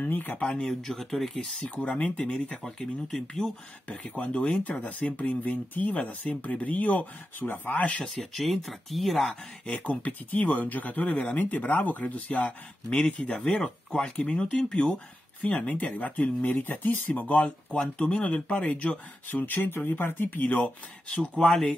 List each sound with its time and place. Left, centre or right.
0.1 s speech: left
0.7 s speech: centre
1.6 s speech: left
2.8 s speech: centre
4.2 s speech: left
8.0 s speech: centre
9.7 s speech: left
13.4 s speech: centre
15.4 s speech: left
17.1 s speech: left
21.5 s speech: centre